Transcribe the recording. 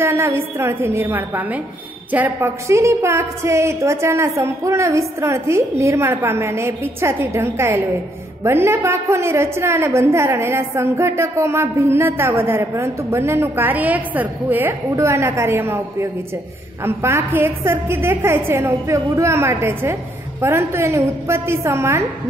ત્વચાના વિસ્તરણથી નિર્માણ પામે, જ્યારે પક્ષીની પાંખ છે એ ત્વચાના સંપૂર્ણ વિસ્તરણથી નિર્માણ પામે અને એ પીછાથી ઢંકાયેલ હોય. બંને પાંખોની રચના અને બંધારણ એના સંઘટકોમાં ભિન્નતા વધારે, પરંતુ બંનેનું કાર્ય એક સરખું, એ ઉડવાના કાર્યમાં ઉપયોગી છે. આમ પાંખ એક સરખી દેખાય છે, એનો ઉપયોગ ઉડવા માટે છે, પરંતુ એની ઉત્પત્તિ સમાન.